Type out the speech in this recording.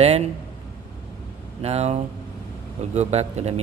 Then now we'll go back to the